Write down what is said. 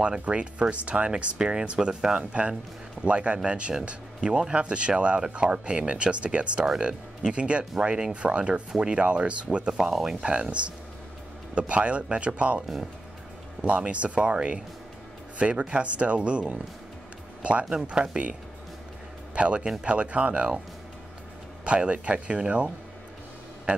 Want a great first-time experience with a fountain pen? Like I mentioned, you won't have to shell out a car payment just to get started. You can get writing for under $40 with the following pens: the Pilot Metropolitan, Lamy Safari, Faber-Castell Loom, Platinum Preppy, Pelikan Pelikano, Pilot Kakuno, and